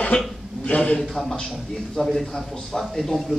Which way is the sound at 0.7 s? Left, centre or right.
Left.